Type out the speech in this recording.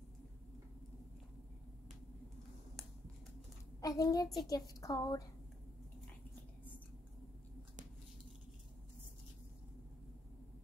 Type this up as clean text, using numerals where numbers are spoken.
I think it's a gift card. I think it is.